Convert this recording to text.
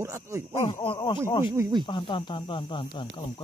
Berat euy. Awas, awas, awas, awas. Wih, wih, wih. Tahan, tahan, tahan, tahan, tahan, tahan. Kalem.